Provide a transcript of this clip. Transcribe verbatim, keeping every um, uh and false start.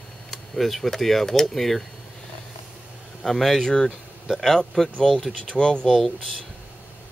Is with the uh, voltmeter. I measured the output voltage at twelve volts.